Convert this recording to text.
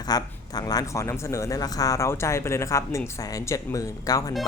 ครับทางร้านขอนำเสนอในราคาเร้าใจไปเลยนะครับ 179,000